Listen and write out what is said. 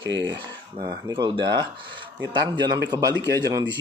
Oke, nah ini kalau udah, ini tang jangan sampai kebalik ya, jangan di